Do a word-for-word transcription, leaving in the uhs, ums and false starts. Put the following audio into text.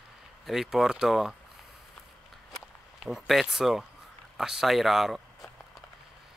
E vi porto un pezzo assai raro.